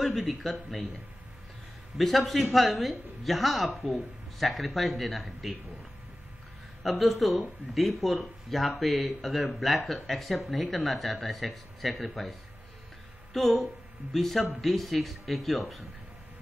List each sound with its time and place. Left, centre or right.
0.0 s a woman's voice: centre
2.0 s a woman's voice: centre
6.8 s a woman's voice: centre